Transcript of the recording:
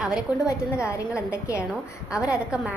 അവരെ കൊണ്ട് പറ്റുന്ന കാര്യങ്ങൾ എന്തൊക്കെയാണോ അവരതൊക്കെ.